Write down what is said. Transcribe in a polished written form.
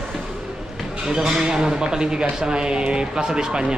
Dito kami nagpapalengke guys sa may Plaza de España.